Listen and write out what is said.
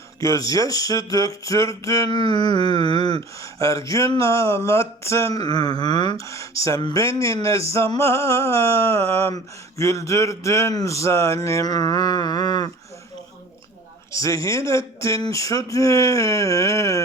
Gözyaşı döktürdün, her gün ağlattın. Sen beni ne zaman güldürdün zalim. Zehir ettin şu.